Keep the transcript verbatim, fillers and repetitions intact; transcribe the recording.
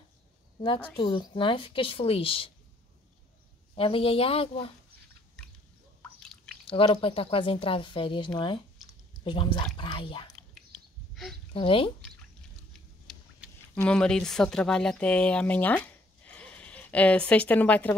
Dá-te tudo, não é? Ficas feliz. Ela e a água. Agora o pai está quase a entrar de férias, não é? Depois vamos à praia. Está bem? O meu marido só trabalha até amanhã. Uh, sexta não vai trabalhar.